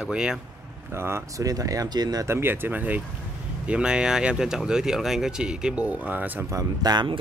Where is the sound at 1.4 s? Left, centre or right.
Right.